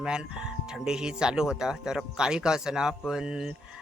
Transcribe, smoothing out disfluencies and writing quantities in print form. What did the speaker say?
दरम्यान थंडी ही चालू होता, तर काही का असना पण.